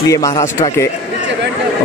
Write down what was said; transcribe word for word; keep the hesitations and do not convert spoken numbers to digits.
लिए महाराष्ट्र के।